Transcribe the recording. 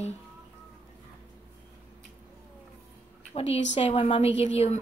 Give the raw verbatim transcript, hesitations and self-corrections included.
What do you say when mommy give you?